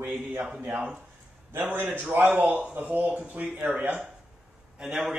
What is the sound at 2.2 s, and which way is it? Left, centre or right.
Speech, right.